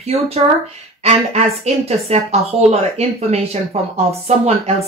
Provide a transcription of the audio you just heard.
Computer and has intercept a whole lot of information from of someone else.